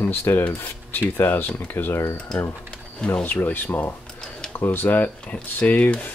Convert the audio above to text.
Instead of 2000 because our mill's really small. Close that, hit save.